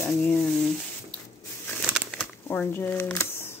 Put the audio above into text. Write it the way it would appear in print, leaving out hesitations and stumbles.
Onion, oranges.